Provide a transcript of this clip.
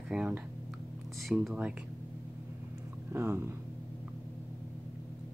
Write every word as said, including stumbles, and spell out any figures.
Background, it seemed like. Um.